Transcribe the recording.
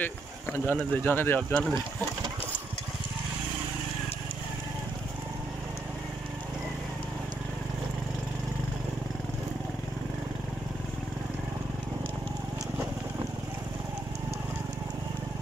हाँ, जाने दे, जाने दे, आप जाने दे।